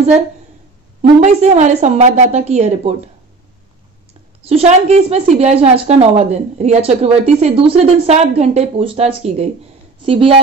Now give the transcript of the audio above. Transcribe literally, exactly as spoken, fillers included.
नजर मुंबई से हमारे संवाददाता की यह रिपोर्ट। सुशांत केस में सीबीआई जांच का नौवां दिन, रिया चक्रवर्ती से दूसरे दिन सात घंटे पूछताछ की गई। सीबीआई।